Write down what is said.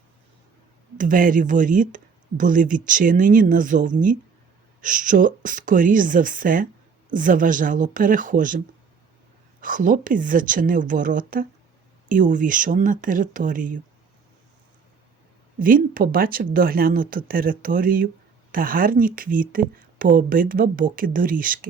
Двері воріт були відчинені назовні, що, скоріш за все, заважало перехожим. Хлопець зачинив ворота і увійшов на територію. Він побачив доглянуту територію та гарні квіти по обидва боки доріжки.